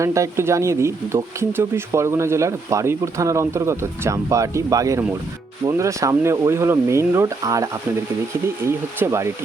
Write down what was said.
একটু জানিয়ে দিই, দক্ষিণ 24 পরগনা জেলার বারুইপুর থানার অন্তর্গত চাম্পাহাটি বাগের মোড়। বন্ধুরা, সামনে ওই হলো মেইন রোড, আর আপনাদেরকে দেখিয়ে দিই এই হচ্ছে বাড়িটি।